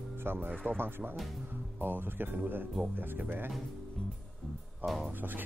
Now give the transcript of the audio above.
Som står for arrangementet. Og så skal jeg finde ud af, hvor jeg skal være henne. Og så skal